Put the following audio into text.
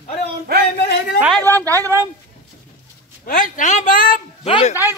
ଆରେ ଅଣ୍ଟା ଏମଏଲଏ ହେଇଗଲା। Side bomb, side bomb.